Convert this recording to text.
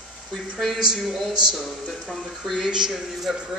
We praise you also that from the creation you have